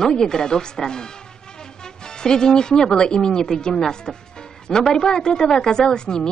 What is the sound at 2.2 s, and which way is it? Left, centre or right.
Speech, left.